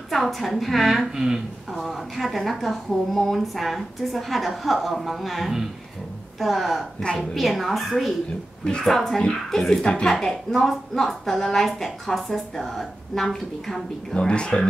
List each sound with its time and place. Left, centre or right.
0.1 s a woman's voice: centre
14.1 s a woman's voice: centre